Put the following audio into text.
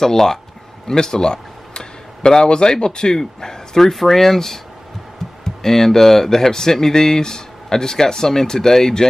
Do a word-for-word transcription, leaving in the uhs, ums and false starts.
A lot. I missed a lot. But I was able to, through friends, and uh, they have sent me these. I just got some in today.